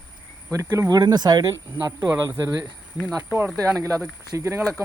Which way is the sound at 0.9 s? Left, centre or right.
Right.